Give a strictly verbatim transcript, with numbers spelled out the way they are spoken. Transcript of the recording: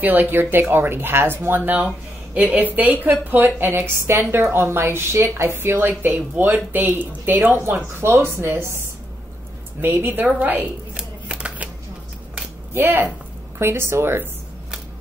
Feel like your dick already has one, though. If, if they could put an extender on my shit, I feel like they would. They, they don't want closeness. Maybe they're right. Yeah. Queen of Swords.